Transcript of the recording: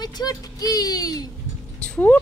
Chhutki.